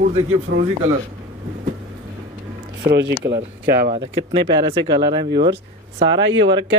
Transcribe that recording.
देखिए फिरोजी कलर, फिरोजी कलर, क्या बात है, कितने प्यारे से कलर हैं व्यूअर्स। सारा ये वर्क है।